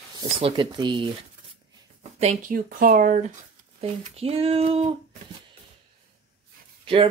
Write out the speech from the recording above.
Let's look at the thank you card. Thank you.